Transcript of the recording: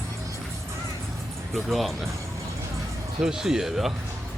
ဘယ်လိုပြောရမလဲဆိုရှိရဗျာ။